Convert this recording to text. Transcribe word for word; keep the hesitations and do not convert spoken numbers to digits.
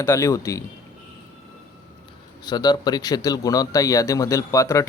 आली होती. सदर परीक्षेतील गुणवत्ता यादीमधील पात्र.